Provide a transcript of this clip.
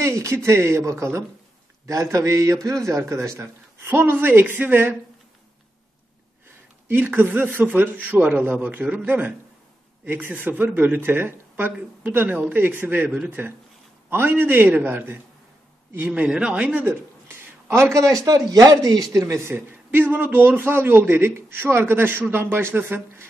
2T'ye bakalım. Delta V'yi yapıyoruz ya arkadaşlar. Son hızı eksi V. İlk hızı 0. Şu aralığa bakıyorum değil mi? Eksi 0 bölü T. Bak bu da ne oldu? Eksi V bölü T. Aynı değeri verdi. İvmeleri aynıdır. Arkadaşlar yer değiştirmesi. Biz bunu doğrusal yol dedik. Şu arkadaş şuradan başlasın.